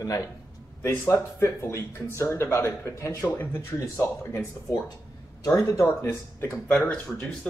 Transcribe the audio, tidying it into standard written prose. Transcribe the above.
The night. They slept fitfully, concerned about a potential infantry assault against the fort. During the darkness, the Confederates reduced